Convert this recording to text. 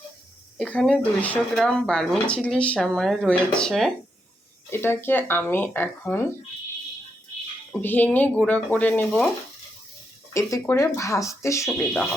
এখানে 200 গ্রাম বার্মিচিলি সেমাই রয়েছে। এটাকে আমি এখন ভেঙে গুঁড়া করে নেব, এতে করে ভাজতে সুবিধা হবে।